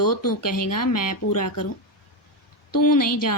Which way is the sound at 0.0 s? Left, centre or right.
Left.